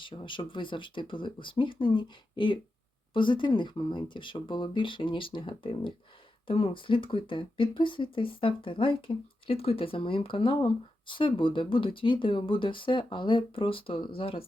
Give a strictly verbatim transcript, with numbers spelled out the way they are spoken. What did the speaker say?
Щоб ви завжди були усміхнені і позитивних моментів, щоб було більше, ніж негативних. Тому слідкуйте, підписуйтесь, ставте лайки, слідкуйте за моїм каналом. Все буде, будуть відео, буде все, але просто зараз.